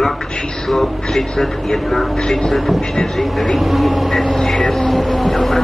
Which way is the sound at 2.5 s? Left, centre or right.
Centre.